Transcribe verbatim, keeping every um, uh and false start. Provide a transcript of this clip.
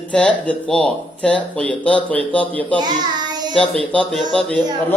ത, ഇത് തോ, ത, തി, ത, തി, ത, തി, ത, തി, ത, തി, ത, തി, ത, തി. പറഞ്ഞോ.